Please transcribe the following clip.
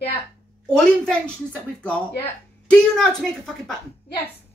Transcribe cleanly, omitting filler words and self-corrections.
Yeah. All the inventions that we've got. Yeah. Do you know how to make a fucking button? Yes.